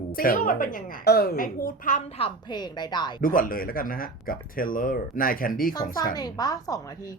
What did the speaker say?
ซิว่ามันเป็นยังไง เออ ไม่พูดพร่ำทำเพลงใด ดูก่อนเลยแล้วกันนะฮะ กับ Taylor นายแคนดี้ของฉัน สั้นๆเองป้า2 นาที